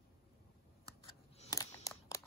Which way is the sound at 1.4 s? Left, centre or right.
Centre.